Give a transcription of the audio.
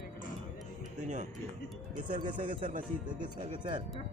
Itu nyo. Geser, geser, geser basi tu, geser, geser.